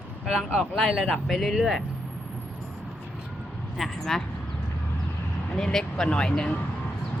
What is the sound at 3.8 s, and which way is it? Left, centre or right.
Speech, centre.